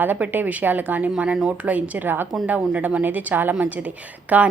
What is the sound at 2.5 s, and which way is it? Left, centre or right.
A woman's voice, right.